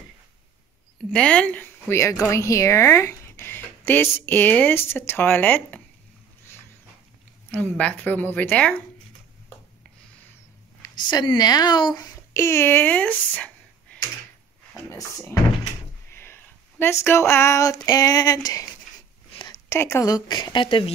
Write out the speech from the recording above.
Then we are going here. This is the toilet and bathroom over there. So now is, let me see. Let's go out and take a look at the view.